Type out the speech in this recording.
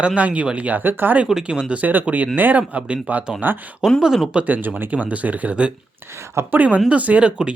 அறந்தாங்கி வழியாக காரைக்குடிக்கு வந்து சேரக்கூடிய நேரம் அப்படின்னு பார்த்தோன்னா 9:35 மணிக்கு வந்து சேர்கிறது. அப்படி வந்து சேரக்கூடிய